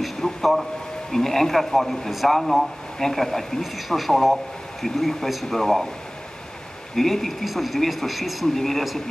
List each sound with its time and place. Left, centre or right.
0.2 s a sound: left
1.1 s speech: centre
7.0 s speech: centre